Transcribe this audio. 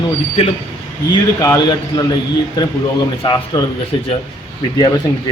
ഒരിക്കലും ഈ ഒരു കാലഘട്ടത്തിലുള്ള ഈ ഇത്രയും പുരോഗമനം, ശാസ്ത്രം വികസിച്ച് വിദ്യാഭ്യാസം കിട്ടി.